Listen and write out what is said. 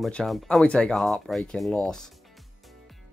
Machamp, and we take a heartbreaking loss.